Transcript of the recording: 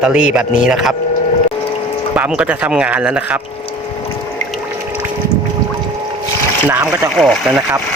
ตอรี่แบบนี้นะครับ ปั๊มก็จะทำงานแล้วนะครับ น้ำก็จะออกแล้วนะครับ